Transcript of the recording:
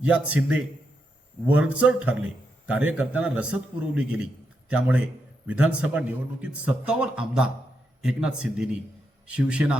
यात शिंदे वरचढ ठरले. कार्यकर्त्यांना रसद पुरवली गेली. त्यामुळे विधानसभा निवडणुकीत 57 आमदार एकनाथ शिंदेनी शिवसेना.